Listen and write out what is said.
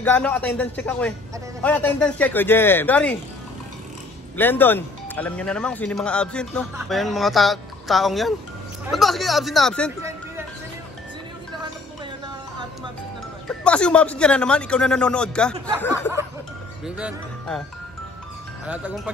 Gano, attendance check ako eh. Oy, attendance check ko, Jem. Gary. Glendon. Alam niyo na naman kung sino yung mga absent, no? Ayan, mga taong yan. Ba't ba kasi kayo absent na absent? Sino yung hinahanap mo ngayon na ate absent na naman? Ba't ba kasi umabsent ka na naman? Ikaw na nanonood ka? Vincent. Ah. Alatag.